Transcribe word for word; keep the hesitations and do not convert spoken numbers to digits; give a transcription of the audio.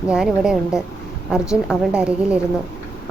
ഞാനിവിടെയുണ്ട്. അർജുൻ അവളുടെ അരികിലിരുന്നു.